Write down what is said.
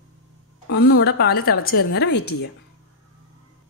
ഒന്നുകൂടെ പാല് തിളച്ച് വരുന്നവരെ വെയിറ്റ് ചെയ്യാം.